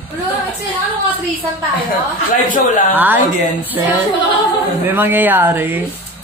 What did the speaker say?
Wala, eksena, ano nga, threesome tayo? Live show lang, Ay, audience. May mangyayari.